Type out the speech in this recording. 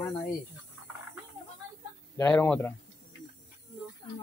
¿Ya dijeron otra?